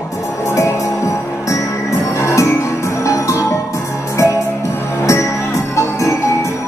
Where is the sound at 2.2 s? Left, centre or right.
Left.